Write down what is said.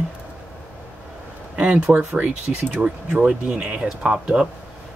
And Twert for HTC Droid DNA has popped up.